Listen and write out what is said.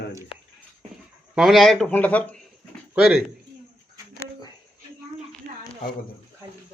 মামনি, আর একটু ফোনটা স্যার কই রে? হালকা ধর।